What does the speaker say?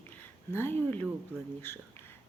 Найулюбленіших.